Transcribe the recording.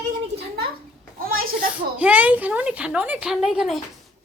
এখানে কি ঠান্ডা? ও মা, এসে দেখো। হ্যাঁ, এখানে অনেক ঠান্ডা, অনেক ঠান্ডা এখানে।